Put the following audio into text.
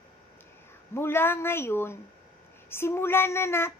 Mula ngayon, simulan na natin.